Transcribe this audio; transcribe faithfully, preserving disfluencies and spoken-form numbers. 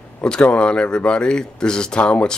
What's going on, everybody? This is Tom with